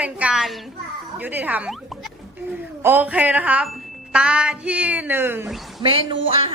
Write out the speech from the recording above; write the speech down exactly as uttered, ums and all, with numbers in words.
เป็นการยุติธรรม โอเคนะครับ ตาที่หนึ่งเมนูอาหาร